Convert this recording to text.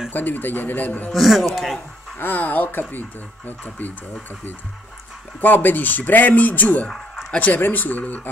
Qua devi tagliare l'erba. Ok. Ah, ho capito, ho capito, ho capito. Qua obbedisci, premi giù. Ah, cioè, premi su.